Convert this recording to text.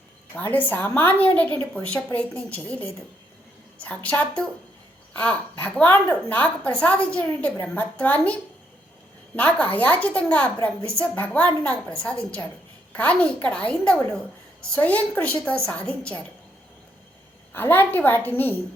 వాళ్ళు సామాన్యమైనటువంటి పురుష ప్రయత్నం చేయలేదు. సాక్షాత్తు ఆ భగవానుడు నాకు ప్రసాదించినటువంటి బ్రహ్మత్వాన్ని నాకు అయాచితంగా విశ్వ భగవానుడు నాకు ప్రసాదించాడు. కానీ ఇక్కడ హైందవులు స్వయం కృషితో సాధించారు. అలాంటి వాటిని.